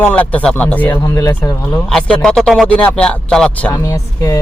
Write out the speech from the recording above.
কেমন লাগতেছে আপনার কাছে? জি আলহামদুলিল্লাহ স্যার ভালো। আজকে কততম দিনে আপনি চালাচ্ছেন? আমি আজকে